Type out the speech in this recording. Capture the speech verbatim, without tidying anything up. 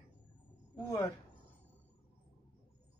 Poor.